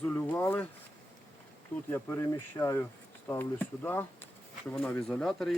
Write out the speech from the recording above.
Ізолювали. Тут я переміщаю, ставлю сюди, що вона в ізоляторі.